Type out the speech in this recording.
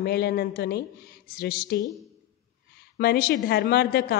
సమ్మేళనంతోనే సృష్టి. మనిషి ధర్మార్థ.